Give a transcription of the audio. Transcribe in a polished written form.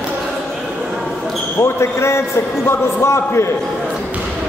Wojtek, ręce, Kuba go złapie.